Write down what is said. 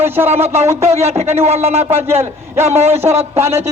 शहरामधला उद्योग या ठिकाणी वाढला नाही पाहिजे. या मोहोळ शहरात पाण्याची.